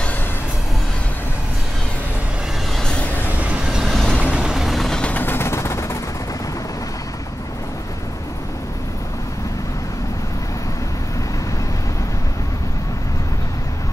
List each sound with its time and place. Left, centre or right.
2.8 s vehicle: centre
3.3 s train: centre
3.8 s vehicle: centre
4.2 s vehicle: centre
5.0 s a sound: left